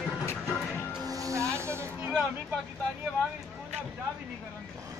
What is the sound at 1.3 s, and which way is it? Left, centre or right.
Snake, right.